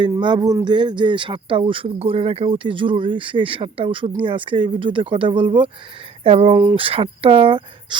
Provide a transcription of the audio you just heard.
মা বোনদের যে 7টা ওষুধ গড়ে রাখা অতি জরুরি, সেই 7টা ওষুধ নিয়ে আজকে এই ভিডিওতে কথা বলবো এবং 7টা।